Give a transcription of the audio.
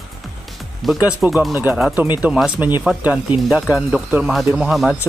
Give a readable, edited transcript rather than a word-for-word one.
Bekas Peguam Negara Tommy Thomas menyifatkan tindakan Dr. Mahathir Mohamad.